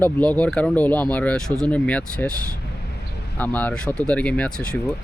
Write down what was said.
Block হওয়ার কারণটা হলো আমার সুজনের মেয়াদ শেষ, আমার 17 তারিখে মেয়াদ শেষ হইব।